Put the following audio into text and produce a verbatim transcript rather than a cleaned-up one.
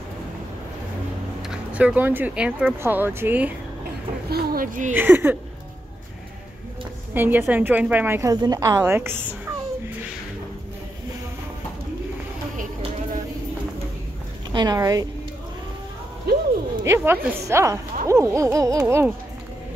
So we're going to Anthropologie. Anthropologie. And yes, I'm joined by my cousin Alex. Hi. Okay, Corona. I know, right? Ooh. They have lots of stuff. Ooh, ooh, ooh, ooh, ooh.